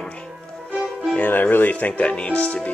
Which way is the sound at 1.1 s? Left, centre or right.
Left.